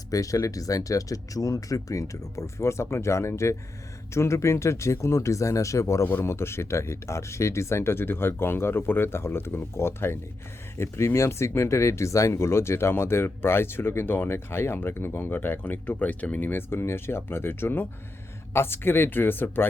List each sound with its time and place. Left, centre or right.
0.1 s speech: left